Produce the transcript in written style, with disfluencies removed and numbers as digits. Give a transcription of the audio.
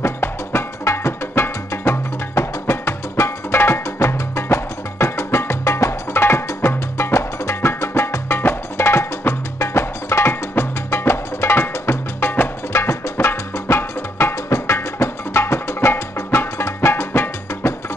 (no speech)